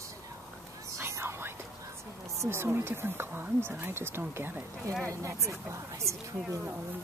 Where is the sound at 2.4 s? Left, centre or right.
Right.